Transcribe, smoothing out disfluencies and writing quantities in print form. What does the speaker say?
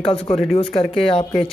Wrinkles को reduce करके आपके।